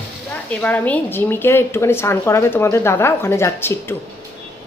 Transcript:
এবার আমি জিমিকে একটুখানি স্নান করাবে তোমাদের দাদা, ওখানে যাচ্ছি একটু।